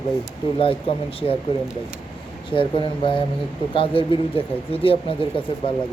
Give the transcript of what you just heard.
ভাই, একটু like comment share করেন ভাই, শেয়ার করেন ভাই। আমি একটু কাজের ভিডিও দেখাই যদি আপনাদের কাছে ভালো লাগে।